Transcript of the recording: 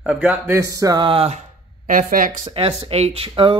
I've got this FXSHO.